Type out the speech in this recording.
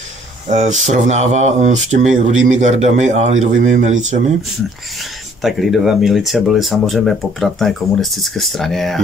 Srovnává s těmi rudými gardami a lidovými milicemi? Tak lidové milice byly samozřejmě poplatné komunistické straně.